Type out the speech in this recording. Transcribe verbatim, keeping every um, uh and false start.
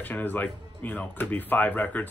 Is like, you know, could be five records.